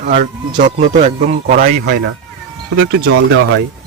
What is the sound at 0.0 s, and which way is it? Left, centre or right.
Speech, right.